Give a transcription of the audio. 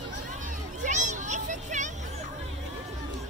Train! It's a train!